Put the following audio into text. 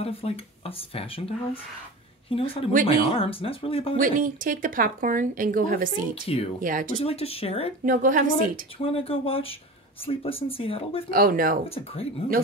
Of like us fashion dolls. He knows how to move my arms, and that's really about it. Whitney, take the popcorn and go have a seat. Thank you. Yeah. Would you like to share it? No, go have a seat. Do you want to go watch Sleepless in Seattle with me? Oh, no. That's a great movie. No,